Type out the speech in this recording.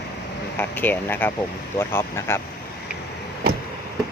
มีพักแขนนะครับผมตัวท็อปนะครับ